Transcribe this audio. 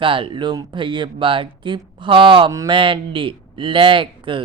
กับโรงพยาบาลที่พ่อแม่เด็กแรกเกิด